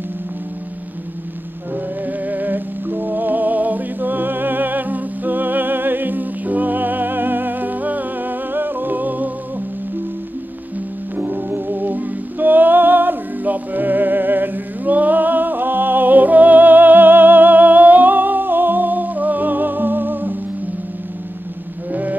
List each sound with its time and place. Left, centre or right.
2.0 s music: right
11.1 s music: right